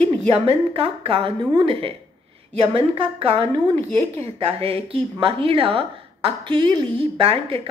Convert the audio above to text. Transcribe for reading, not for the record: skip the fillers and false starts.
Yemen का कानून है, यमन का कानून ये कहता है कि महिला अकेली बैंक।